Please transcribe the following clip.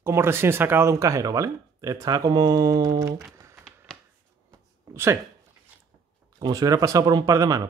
Como recién sacado de un cajero, ¿vale? Está como, no sé, como si hubiera pasado por un par de manos.